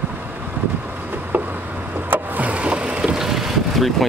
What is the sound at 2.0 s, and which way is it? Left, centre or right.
Vehicle, right.